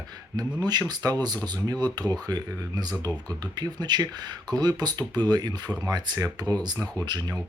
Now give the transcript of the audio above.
Неминучим, стало зрозуміло трохи незадовго до півночі, коли поступила інформація про знаходження у